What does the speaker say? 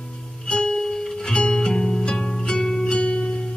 (no speech)